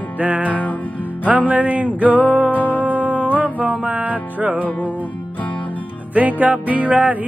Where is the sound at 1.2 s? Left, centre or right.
Right.